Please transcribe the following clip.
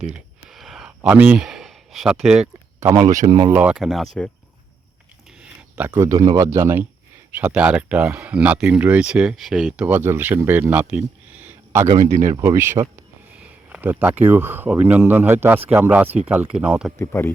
আমি সাথে কামাল হোসেন মোল্লাও এখানে আছে, তাকেও ধন্যবাদ জানাই। সাথে আর একটা নাতিন রয়েছে, সেই তোফাজ্জল হোসেন ভাইয়ের নাতিন, আগামী দিনের ভবিষ্যৎ, তো তাকেও অভিনন্দন। হয়তো আজকে আমরা আছি, কালকে নাও থাকতে পারি।